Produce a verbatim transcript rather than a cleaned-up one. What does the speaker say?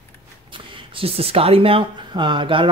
It's just a Scotty mount. Uh, got it.